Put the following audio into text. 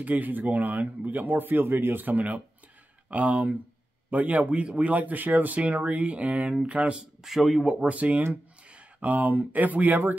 Investigations going on. We got more field videos coming up. But yeah, we like to share the scenery and kind of show you what we're seeing. If we ever